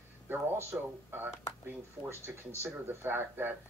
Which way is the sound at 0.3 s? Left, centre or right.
Right.